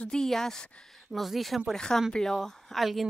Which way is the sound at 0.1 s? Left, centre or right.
Centre.